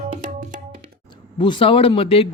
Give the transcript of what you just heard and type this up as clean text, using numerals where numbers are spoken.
भुसावळमध्ये.